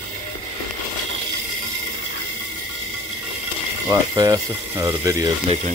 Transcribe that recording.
A lot faster. Oh, the video is making